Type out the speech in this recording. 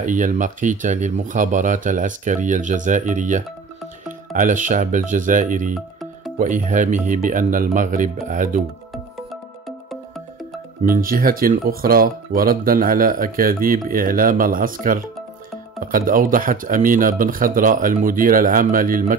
المقيتة للمخابرات العسكرية الجزائرية على الشعب الجزائري وإيهامه بأن المغرب عدو. من جهة أخرى، وردا على أكاذيب إعلام العسكر، فقد أوضحت أمينة بن خضرة المديرة العامة.